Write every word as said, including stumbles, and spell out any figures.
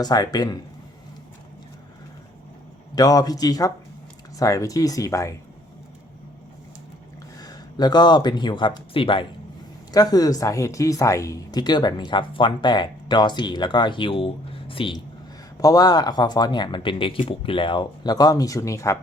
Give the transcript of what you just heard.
ใส่เป็น draw PG ครับ ใส่ไปที่ สี่ ใบ แล้วก็เป็น heal ครับ สี่ ใบ ก็คือสาเหตุที่ใส่ trigger แบบนี้ครับ front แปด draw สี่ แล้วก็ heal สี่ เพราะว่า Aqua Force เนี่ยมันเป็น deck ที่บุกอยู่แล้ว แล้วก็มีชุดนี้ครับ